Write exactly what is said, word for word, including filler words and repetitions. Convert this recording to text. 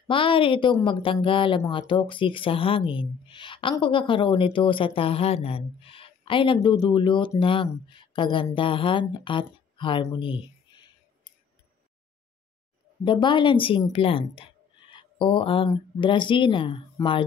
Maaari itong magtanggal ng mga toxic sa hangin. Ang pagkakaroon nito sa tahanan ay nagdudulot ng kagandahan at harmony. The balancing plant o ang Dracaena.